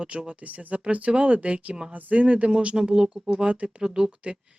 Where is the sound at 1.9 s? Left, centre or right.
Right.